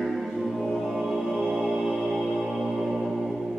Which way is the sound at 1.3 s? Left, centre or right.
Centre.